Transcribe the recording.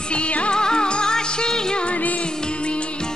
आशियाने में।